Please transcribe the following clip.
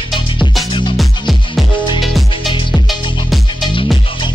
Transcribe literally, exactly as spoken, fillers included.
(no speech)